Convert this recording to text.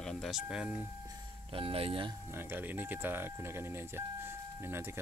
Tespen dan lainnya. Nah, kali ini kita gunakan ini aja. Ini nanti.